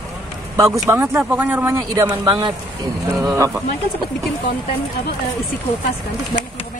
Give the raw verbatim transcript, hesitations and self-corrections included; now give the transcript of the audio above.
Bagus banget lah pokoknya rumahnya, idaman banget gitu. Apa? Kemarin kan sempat bikin konten apa eh, isi kulkas kan, terus banyak yang komen.